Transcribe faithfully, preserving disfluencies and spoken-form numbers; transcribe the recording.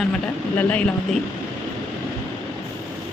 అనమాట. ఇళ్ళల్లో ఇలా ఉంది.